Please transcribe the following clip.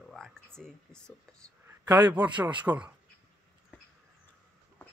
U akciji i super. Kad je počela škola?